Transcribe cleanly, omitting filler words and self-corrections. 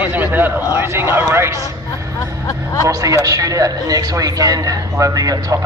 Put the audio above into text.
Without losing a race. Of course, the shootout next weekend will have the top